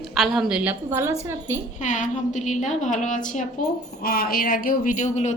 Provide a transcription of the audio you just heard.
আলহামদুলিল্লাহ আপু, ভালো আছেন আপনি? হ্যাঁ, আলহামদুলিল্লাহ ভালো আছি আপু। এর আগেও ভিডিওগুলো।